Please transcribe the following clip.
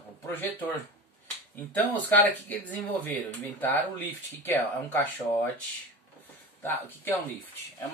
O projetor. Então os caras aqui que desenvolveram, inventaram o lift. O que que é? É um caixote. Tá? O que que é um lift? É